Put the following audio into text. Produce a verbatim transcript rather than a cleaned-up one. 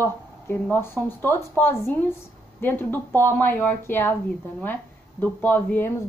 Porque nós somos todos pozinhos dentro do pó maior que é a vida, não é? Do pó viemos,